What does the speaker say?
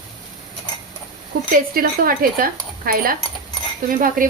खूप टेस्टी लागतो हा ठेचा खायला. तुम्ही भाकरी.